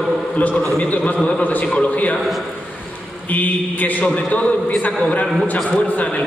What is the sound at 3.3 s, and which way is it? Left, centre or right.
A man's voice, left.